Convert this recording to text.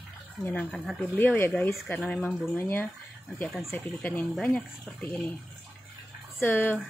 Menyenangkan hati beliau ya guys, karena memang bunganya nanti akan saya pilihkan yang banyak seperti ini. So,